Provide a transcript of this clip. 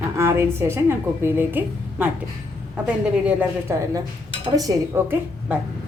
ആറിയതിന് ശേഷം ഞാൻ കുപ്പിയിലേക്ക് മാറ്റും. അപ്പോൾ എന്റെ വീഡിയോ എല്ലാവർക്കും ഇഷ്ടമായല്ലോ. അപ്പോൾ ശരി, ഓക്കെ, ബൈ.